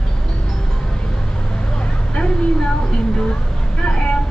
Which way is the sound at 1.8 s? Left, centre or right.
Left.